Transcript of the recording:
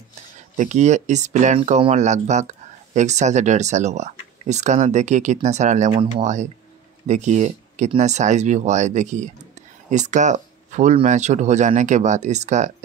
देखिए इस प्लांट का उम्र लगभग 1 साल से 1.5 साल हुआ। इसका ना देखिए कितना सारा लेमन हुआ है, देखिए कितना साइज़ भी हुआ है। देखिए इसका फुल मैच्योर हो जाने के बाद इसका।